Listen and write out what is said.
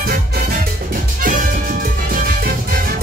(no speech)